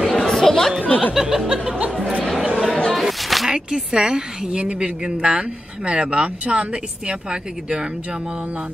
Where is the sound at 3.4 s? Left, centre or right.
Centre.